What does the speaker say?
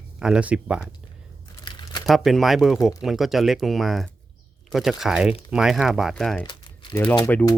อันละ 10 บาท ถ้าเป็นไม้เบอร์ 6 มันก็จะเล็กลงมา ก็จะขายไม้ 5 บาทได้ เดี๋ยวลองไปดู